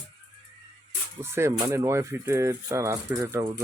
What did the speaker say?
Same, মানে 9 ফিটেরটা আর 8 ফিটেরটা ওজন।